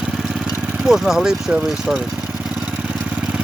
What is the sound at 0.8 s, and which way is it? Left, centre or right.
Speech, centre.